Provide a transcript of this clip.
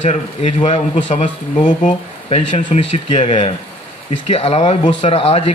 As हुआ है उनको समस्त लोगों को पेंशन सुनिश्चित किया गया है। इसके अलावा भी बहुत सारा आज।